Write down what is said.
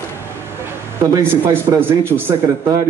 Também se faz presente o secretário.